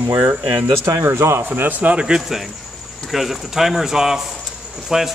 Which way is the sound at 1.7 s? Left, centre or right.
Right.